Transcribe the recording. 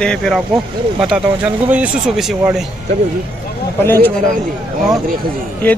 हैं, फिर आपको बताता हूँ। चल भाई, ये सौ बेसी वाड़े। हाँ, ये।